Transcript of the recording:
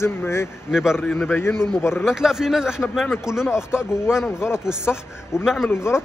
إيه نبين له المبررات. لا، في ناس إحنا بنعمل كلنا أخطاء جوانا، الغلط والصح، وبنعمل الغلط.